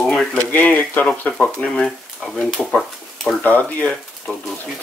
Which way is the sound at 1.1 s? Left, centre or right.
Centre.